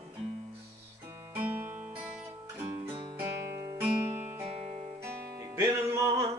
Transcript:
Ik bin in man.